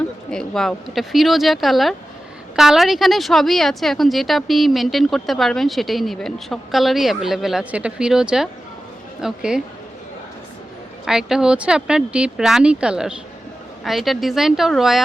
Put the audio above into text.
Wow, এটা ফিরোজা colour. Colour এখানে সবই আছে, এখন যেটা আপনি মেনটেন করতে পারবেন সেটাই নেবেন। সব কালারই অ্যাভেলেবেল আছে। এটা ফিরোজা, ওকে। আরেকটা হচ্ছে আপনার ডিপ রানি কালার। আর এটা ডিজাইনটাও রয়্যাল।